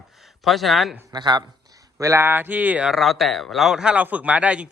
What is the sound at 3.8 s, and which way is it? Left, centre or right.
Speech, centre.